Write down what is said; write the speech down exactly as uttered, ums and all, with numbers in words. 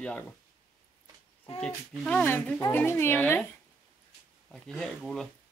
De água. Você quer que pingue muito, Ah, é bem pequenininho, é, né? Aqui regula.